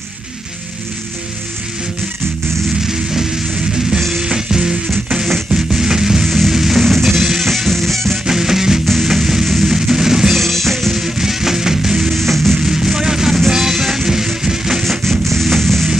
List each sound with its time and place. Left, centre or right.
2.9 s music: centre
6.2 s music: centre
8.3 s music: centre
8.8 s music: centre
10.3 s drum kit: centre
11.0 s music: centre
12.1 s music: centre
12.5 s music: centre
14.9 s music: centre